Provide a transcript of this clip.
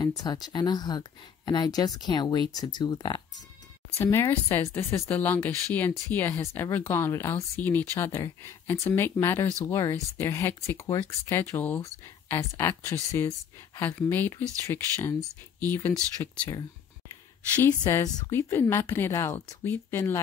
And touch and a hug, and I just can't wait to do that. Tamera says this is the longest she and Tia has ever gone without seeing each other, and to make matters worse, their hectic work schedules as actresses have made restrictions even stricter. She says, "We've been mapping it out. We've been like,